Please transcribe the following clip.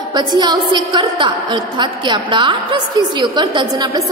પછી આવશે કર્તા, અર્થાત કે આપણા ટ્રસ્ટીશ્રીઓ, કર્તા જેને આપણે.